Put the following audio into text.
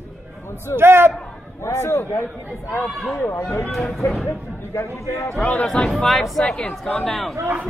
1, 2. Jab. 1, 2. You gotta keep this arm clear. I know you want to take pictures. You gotta keep the arm Bro, there's like 5 seconds. Calm down.